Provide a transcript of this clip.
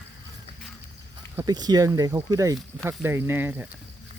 เขาไปเคลียร์จั่งใดเขาคือได้คักได้แน่แท้